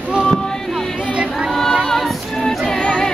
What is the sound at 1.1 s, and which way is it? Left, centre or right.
Music, right.